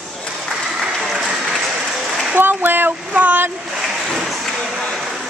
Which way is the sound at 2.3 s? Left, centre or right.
Right.